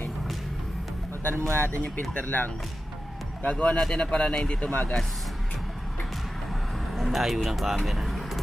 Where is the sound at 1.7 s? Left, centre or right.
Left.